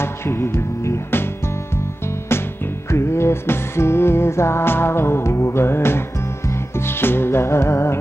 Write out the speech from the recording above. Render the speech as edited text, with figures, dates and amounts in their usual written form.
Tree. When Christmas is all over, it's your love.